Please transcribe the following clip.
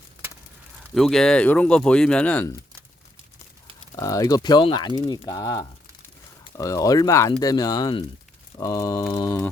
요게 요런 거 보이면은 이거 병 아니니까 얼마 안 되면.